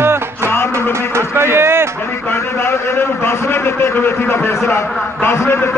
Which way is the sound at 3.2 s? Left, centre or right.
Left.